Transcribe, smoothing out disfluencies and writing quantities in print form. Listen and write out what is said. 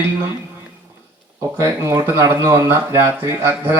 നിന്നും ഒക്കെ ഇങ്ങോട്ട് നടന്നു വന്ന രാത്രി.